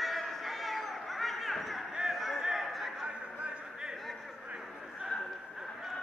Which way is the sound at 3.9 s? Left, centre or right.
Centre.